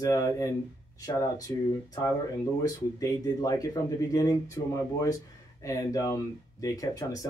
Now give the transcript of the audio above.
And shout out to Tyler and Lewis, who they did like it from the beginning, two of my boys, and they kept trying to sell.